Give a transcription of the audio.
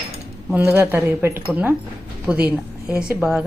ముందుగా తరిగి పెట్టుకున్న పుదీనా వేసి బాగా.